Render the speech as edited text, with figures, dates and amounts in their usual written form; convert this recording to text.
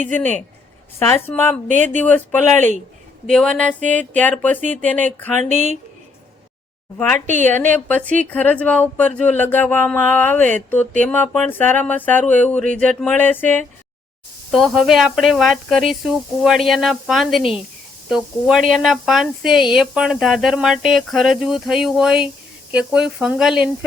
બીજને છાશમાં 2 દિવસ પલાળી દેવાના છે. ત્યાર પછી તેને ખાંડી વાટી અને પછી ખરજવા ઉપર જો લગાવવામાં આવે તો તેમાં પણ સારામાં સારું એવું રિઝલ્ટ મળે છે. તો હવે આપણે વાત કરીશું કુવાડિયાના પાંદની. તો કુવાડિયાના પાંદ છે એ પણ ધાધર માટે, ખરજવું થયું હોય કે કોઈ ફંગલ.